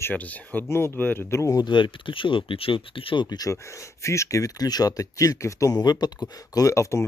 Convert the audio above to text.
Черзі. Одну двері, другу двері, підключили, включили, підключили, включили. Фішки відключати тільки в тому випадку, коли автомобіль.